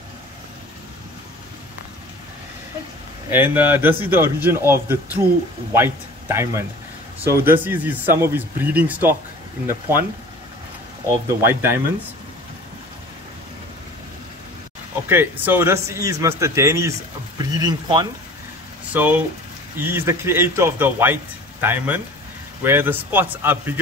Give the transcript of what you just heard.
And this is the origin of the true white diamond. So this is some of his breeding stock in the pond of the white diamonds. Okay, so this is Mr. Danny's breeding pond. So he is the creator of the white diamond, where the spots are bigger.